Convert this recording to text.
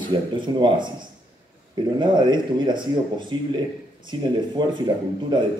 Desierto, es un oasis. Pero nada de esto hubiera sido posible sin el esfuerzo y la cultura de